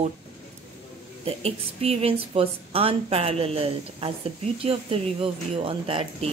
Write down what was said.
The experience was unparalleled as the beauty of the river view on that day.